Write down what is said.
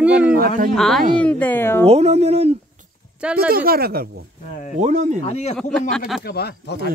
아닌데요. 원하면은 뜯어가라고. 원하면. 아니, 호박 망가질까봐 더.